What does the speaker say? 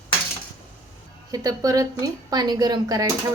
इथं परत मी पाणी गरम करायला ठेवलं.